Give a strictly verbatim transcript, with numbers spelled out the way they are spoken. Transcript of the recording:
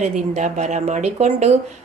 ಬರಮಾಡಿಕೊಂಡು.